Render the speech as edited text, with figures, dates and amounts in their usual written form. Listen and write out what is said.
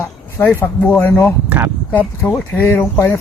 ใส่ฝักบัวเนาะ ครับ ก็เทลงไป